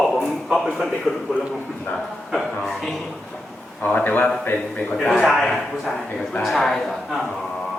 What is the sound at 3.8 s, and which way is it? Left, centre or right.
Speech, left.